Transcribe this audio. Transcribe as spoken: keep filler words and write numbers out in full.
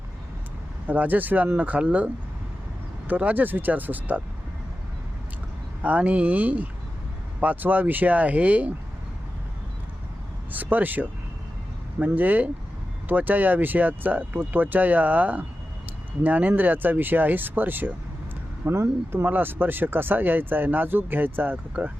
राजस्वी अन्न खाल्लं तर राजस विचार सुचतात. आणि पाचवा विषय आहे स्पर्श, म्हणजे त्वचा या विषयाचा तो त्वचा या ज्ञानेंद्रियाचा विषय आहे स्पर्श. म्हणून तुम्हाला स्पर्श कसा घ्यायचा आहे, नाजूक घ्यायचा का?